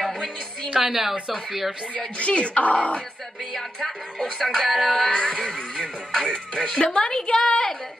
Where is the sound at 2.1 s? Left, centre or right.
Left.